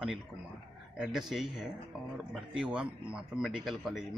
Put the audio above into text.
Anil Kumar, address यही है और भर्ती हुआ वहाँ पर मेडिकल कॉलेज में।